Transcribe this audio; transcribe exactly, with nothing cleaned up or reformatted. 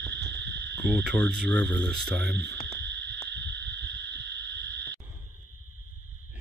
Go towards the river this time.